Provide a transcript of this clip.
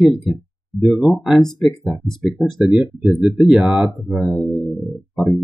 Quelqu'un devant un spectacle. Un spectacle, c'est-à-dire une pièce de théâtre, par